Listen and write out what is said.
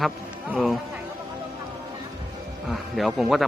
ครับ เดี๋ยวผมก็จะ